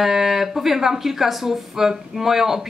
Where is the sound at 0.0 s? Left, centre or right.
Centre.